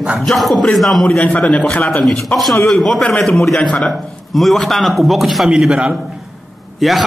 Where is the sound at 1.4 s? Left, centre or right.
Centre.